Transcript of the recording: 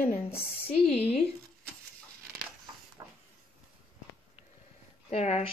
And see, there are